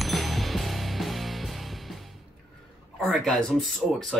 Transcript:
Alright guys, I'm so excited.